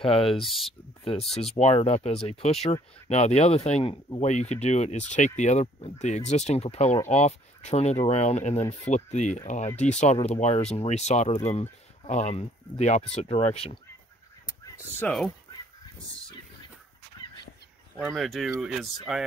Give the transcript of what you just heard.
Because this is wired up as a pusher. Now, the other thing, way you could do it is take the existing propeller off, turn it around, and then flip the desolder the wires and resolder them the opposite direction. So, let's see. What I'm going to do is I